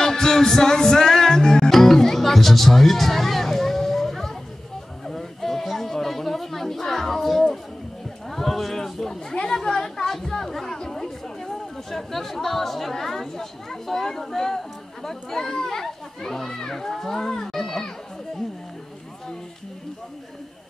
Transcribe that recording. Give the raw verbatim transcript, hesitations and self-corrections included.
Yaptımsan sen. Yaşa Sait. Uşaklar şimdi alışacak. Sonra da bak.